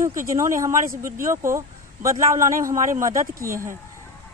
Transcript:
कि जिन्होंने हमारे इस वीडियो को बदलाव लाने में हमारी मदद किए हैं।